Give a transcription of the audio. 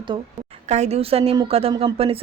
काही दिवसांनी मुकादम कंपनीचा.